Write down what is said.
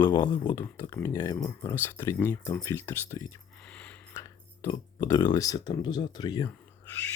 Вливали воду, так міняємо раз в 3 дні, там фільтр стоїть. То подивилися, там дозатор є.